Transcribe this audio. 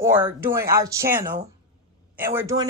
Or doing our channel, and we're doing